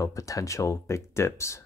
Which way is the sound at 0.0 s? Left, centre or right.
Left.